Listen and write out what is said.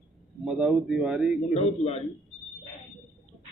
Madau Tiwari. Mundau Tiwari.